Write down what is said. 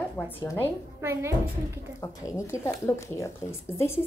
What's your name? My name is Nikita. Okay, Nikita, look here, please. This is